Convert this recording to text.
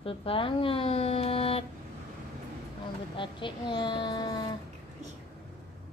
Banget rambut adiknya.